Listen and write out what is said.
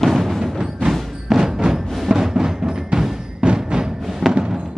(no speech)